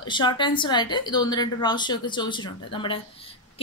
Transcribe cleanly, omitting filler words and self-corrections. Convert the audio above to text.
Short answer ആയിട്ട് ഇത് ഒന്ന് രണ്ട് പ്രാവശ്യമൊക്കെ ചോദിച്ചിട്ടുണ്ട്. നമ്മുടെ.